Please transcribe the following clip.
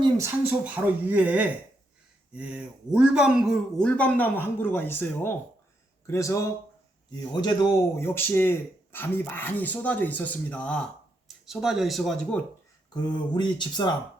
산소 바로 위에 올밤나무 한 그루가 있어요. 그래서 어제도 역시 밤이 많이 쏟아져 있었습니다. 쏟아져 있어 가지고 그 우리 집사람.